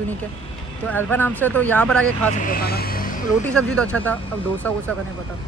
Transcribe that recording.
Unique है। तो alpha नाम से, तो यहाँ पर आके खा सकते हो खाना। रोटी सब्जी तो अच्छा था, अब डोसा वोसा का नहीं पता।